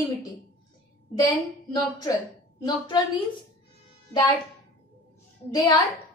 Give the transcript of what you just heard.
मिट्टी। Then nocturnal. Nocturnal means that they are